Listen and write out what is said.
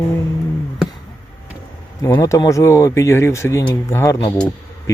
Воно то, можливо, підігрів сидінь гарно був.